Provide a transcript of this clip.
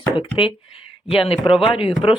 Спекти. Я не проварюю, просто.